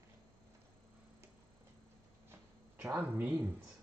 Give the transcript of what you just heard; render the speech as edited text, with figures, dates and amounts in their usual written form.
John Means.